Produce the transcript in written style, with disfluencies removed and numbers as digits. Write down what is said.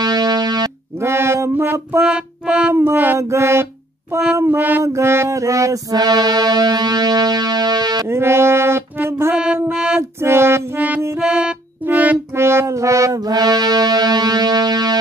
ग म प प म ग रे सा। रात भर नाचाइब रे डिम्पलवा।